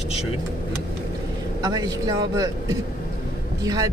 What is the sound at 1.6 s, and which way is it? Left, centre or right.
A man's voice, centre.